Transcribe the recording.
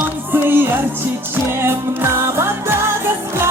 Солнце ярче, чем на Мадагаскаре.